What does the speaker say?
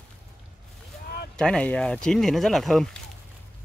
Trái này chín thì nó rất là thơm.